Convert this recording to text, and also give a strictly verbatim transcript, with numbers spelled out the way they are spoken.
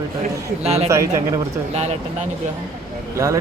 സഹായിച്ച് അങ്ങനെ കുറച്ച്. ലാലേട്ടന്റെ അനുഗ്രഹം. ലാല.